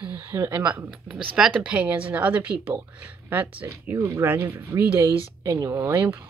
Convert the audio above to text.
And my respect opinions and other people. That's it. You were grounded for 3 days and you only.